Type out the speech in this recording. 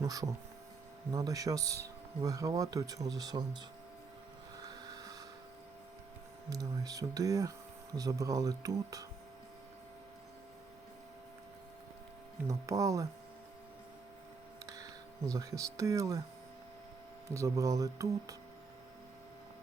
Ну що, надо зараз вигравати у цього засранця. Давай сюди. Забрали тут. Напали. Захистили. Забрали тут.